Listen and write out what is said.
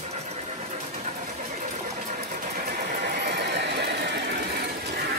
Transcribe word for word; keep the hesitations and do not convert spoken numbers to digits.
(no speech)